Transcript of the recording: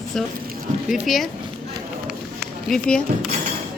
So, wie viel? Wie viel?